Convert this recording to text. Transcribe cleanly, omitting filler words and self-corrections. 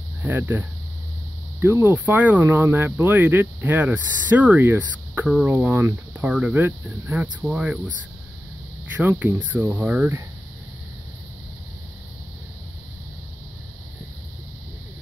Had to do a little filing on that blade. It had a serious curl on part of it, and that's why it was chunking so hard.